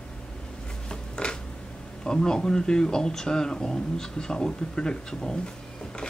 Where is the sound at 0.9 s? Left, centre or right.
Left.